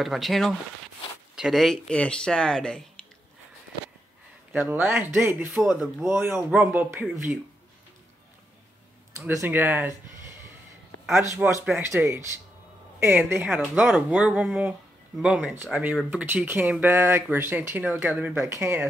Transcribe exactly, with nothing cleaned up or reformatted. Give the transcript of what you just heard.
To my channel. Today is Saturday, the last day before the Royal Rumble pay-per-view. Listen guys, I just watched backstage and they had a lot of Royal Rumble moments. I mean, where Booker T came back, where Santino got eliminated by Kane.